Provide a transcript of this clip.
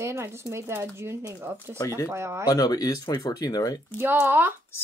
I just made that June thing up, just Oh, you did? FYI. Oh, no, but it is 2014, though, right? Yeah.